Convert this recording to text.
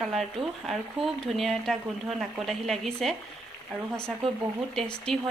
কালাৰটো আৰু খুব ধুনীয়া এটা গোন্ধ নাকত আহি লাগিছে আৰু সঁচাকৈ বহুত টেষ্টি হয়।